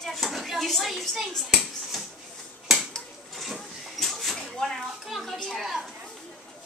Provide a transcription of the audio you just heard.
Okay, you What are you saying? Okay, one out. Come on, Cody, you're up.